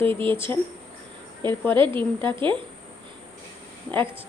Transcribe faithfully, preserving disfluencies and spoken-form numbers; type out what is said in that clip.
দিয়েছেন। এরপরে ডিমটাকে এক।